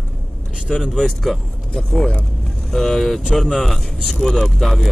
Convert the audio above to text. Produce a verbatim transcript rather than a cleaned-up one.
štiriindvajset K. Tako, ja. E, črna Škoda Octavia.